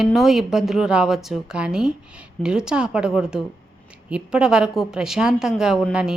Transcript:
ఎన్నో ఇబ్బందులు రావచ్చు, కానీ నిరుత్సాహపడకూడదు. ఇప్పటి వరకు ప్రశాంతంగా ఉన్న నీ